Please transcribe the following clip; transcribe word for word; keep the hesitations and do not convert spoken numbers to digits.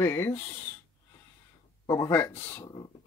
Is Boba Fett's.